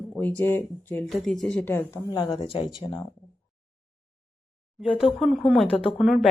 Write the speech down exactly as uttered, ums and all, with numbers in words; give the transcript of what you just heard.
ওই যে জেলটা দিয়েছে সেটা একদম লাগাতে চাইছে না। যতক্ষণ ঘুমোয় ততক্ষণ ওর।